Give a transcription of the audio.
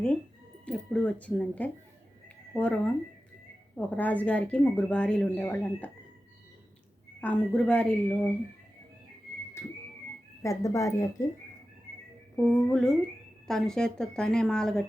ఇది ఎప్పుడు వచ్చిందంటే, పూర్వం ఒక రాజుగారికి ముగ్గురు భార్యలు ఉండేవాళ్ళంట. ఆ ముగ్గురు భార్యల్లో పెద్ద భార్యకి పువ్వులు తన చేత్తో తనే మాల.